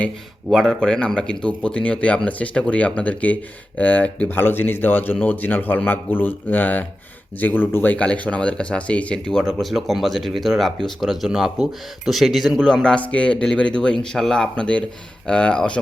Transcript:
Order করেন। আমরা কিন্তু প্রতিনিয়তই আপনার চেষ্টা করি আপনাদেরকে একটি ভালো জিনিস দেওয়ার জন্য। অরিজিনাল হলমার্কগুলো যেগুলো দুবাই কালেকশন আমাদের কাছে আছে, এই চেনটি অর্ডার করেছিল কম বাজেটের ভিতরে রাফ ইউজ করার জন্য আপু। তো সেই ডিজাইনগুলো আমরা আজকে ডেলিভারি দেবো ইনশাল্লাহ। আপনাদের অসংখ্য।